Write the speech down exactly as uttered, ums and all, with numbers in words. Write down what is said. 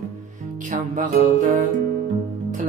Kambag'alda.